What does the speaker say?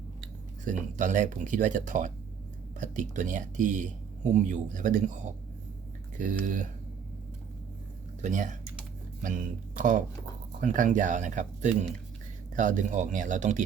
ซึ่งตอนแรกผมคิดว่าจะถอด พลาสติกตัวนี้ที่หุ้มอยู่แล้วก็ดึงออก คือ ตัวนี้ มันข้อค่อนข้างยาวนะครับ ซึ่ง ถ้าเราดึงออกเนี่ยเราต้องติด